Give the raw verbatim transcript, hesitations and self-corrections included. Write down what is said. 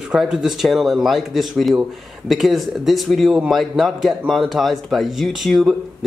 Subscribe to this channel and like this video, because this video might not get monetized by YouTube.